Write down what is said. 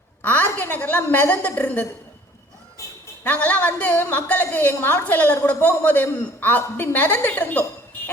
RK நகர்லாம் மிதந்துட்டு இருந்தது. நாங்கெல்லாம் வந்து மக்களுக்கு எங்கள் மாவட்ட செயலாளர் கூட போகும்போது அப்படி மிதந்துட்டு இருந்தோம்.